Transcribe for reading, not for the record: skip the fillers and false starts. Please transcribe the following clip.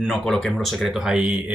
No coloquemos los secretos ahí.